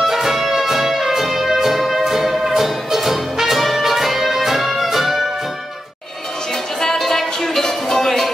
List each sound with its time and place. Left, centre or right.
0.0 s music: centre
6.8 s music: centre